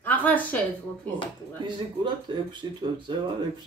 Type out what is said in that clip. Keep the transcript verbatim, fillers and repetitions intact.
აღარ შეეძლო ფიზიკურად. ფიზიკურად ექვსი თვე ვწევარ, ექვსი.